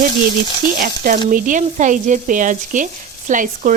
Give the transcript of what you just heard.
দিয়ে দিচ্ছি একটা মিডিয়াম সাইজের পেঁয়াজকে স্লাইস করে।